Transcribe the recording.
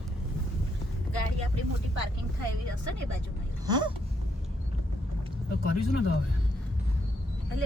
ગાડી આપણી મોટી પાર્કિંગ થાય એવી હશે ને એ બાજુમાં? હા. તો કરીશું ને તો હવે. એટલે.